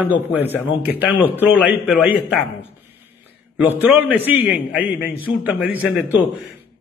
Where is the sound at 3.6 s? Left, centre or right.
Centre.